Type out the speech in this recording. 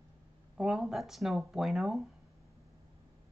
Well, that's no bueno.